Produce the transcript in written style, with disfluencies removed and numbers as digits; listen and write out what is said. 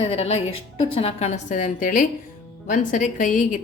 ಇದ್ರಲ್ಲ, ಎಷ್ಟು ಚೆನ್ನಾಗಿ ಕಾಣಿಸ್ತಿದೆ ಅಂತೇಳಿ. ಒಂದ್ಸರಿ ಕೈಗೆ.